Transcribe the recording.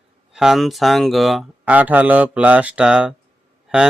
হানসাঙ্গ আঠালো প্লাস্টার।